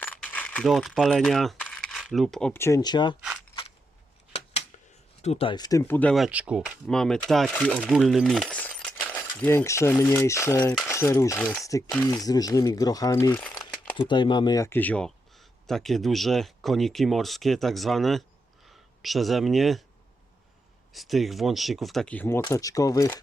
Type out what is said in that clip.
do odpalenia lub obcięcia. Tutaj w tym pudełeczku mamy taki ogólny miks. Większe, mniejsze, przeróżne styki z różnymi grochami. Tutaj mamy jakieś o, takie duże koniki morskie tak zwane przeze mnie. Z tych włączników takich młoteczkowych.